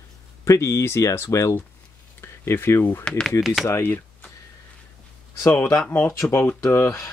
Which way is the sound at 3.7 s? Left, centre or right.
Left.